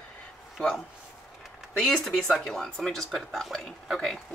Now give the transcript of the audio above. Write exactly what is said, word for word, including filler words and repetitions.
Well, they used to be succulents. Let me just put it that way. Okay.